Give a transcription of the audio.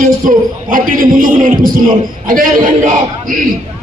చేస్తూ పార్టీని ముందుకు నడిపిస్తున్నారు. అదేవిధంగా.